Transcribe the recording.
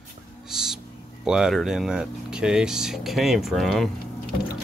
Splattered in that case came from.